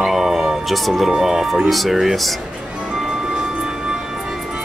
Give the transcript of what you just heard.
Oh, just a little off. Are you serious?